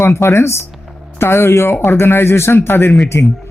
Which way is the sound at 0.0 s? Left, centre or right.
Left.